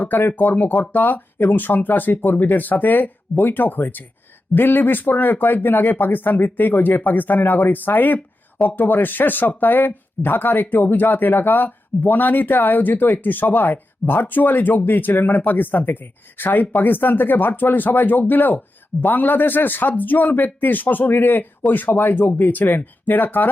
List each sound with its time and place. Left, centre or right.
0.0 s speech: left